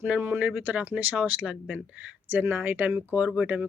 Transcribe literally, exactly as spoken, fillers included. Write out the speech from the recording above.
আপনার মনের ভিতরে আপনি সাহস লাগবেন যে না, এটা আমি করবো, এটা আমি।